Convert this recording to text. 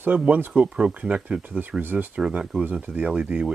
So I have one scope probe connected to this resistor, and that goes into the LED. We